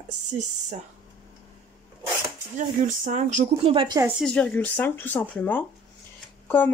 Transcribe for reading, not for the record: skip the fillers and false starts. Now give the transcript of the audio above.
6,5. Je coupe mon papier à 6,5 tout simplement. Comme